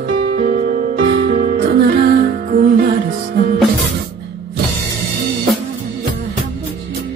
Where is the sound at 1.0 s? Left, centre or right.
Right.